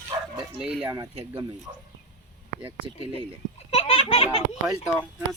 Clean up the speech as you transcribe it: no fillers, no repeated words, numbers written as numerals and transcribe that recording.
લઈ લે આમાંથી એક ગમે ઈ. એક ચિઠ્ઠી લઈ લે. લાવ, ખોલ તો. હું.